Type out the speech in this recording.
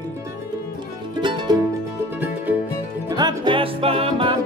And I passed by my